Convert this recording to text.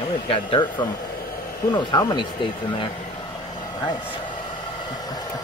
And we've got dirt from who knows how many states in there. Nice.